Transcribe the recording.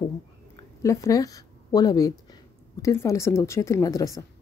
لا فراخ ولا بيض، وتنفع لسندوتشات المدرسة.